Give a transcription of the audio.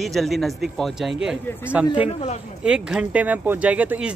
जल्दी नज़दीक पहुंच जाएंगे, समथिंग 1 घंटे में पहुंच जाएंगे। तो इस